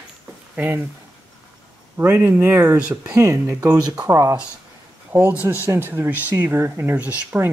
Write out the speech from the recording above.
And right in there is a pin that goes across, holds this into the receiver, and there's a spring.